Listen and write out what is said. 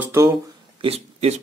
दोस्तों इस।